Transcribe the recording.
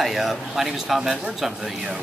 Hi, my name is Tom Edwards. I'm the